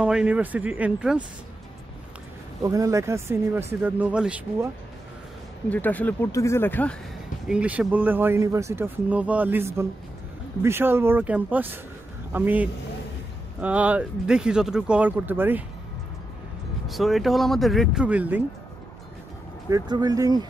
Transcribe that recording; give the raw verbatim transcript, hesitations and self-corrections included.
আমার university entrance, ওখানে লেখা আছে ইউনিভার্সিটি অফ নোভা লিসবোয়া, যেটা আসলে পর্তুগিজে লেখা, ইংলিশে বললে হয় ইউনিভার্সিটি অফ নোভা লিসবন। বিশাল বড় ক্যাম্পাস, আমি দেখি যতটুকু কভার করতে পারি। সো এটা হলো আমাদের retro building. Retro building.